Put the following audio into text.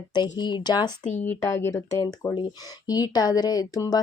ಜಾಸ್ತಿ ಹೀಟಾಗಿರುತ್ತೆ ಅಂದ್ಕೊಳ್ಳಿ. ಹೀಟಾದರೆ ತುಂಬ.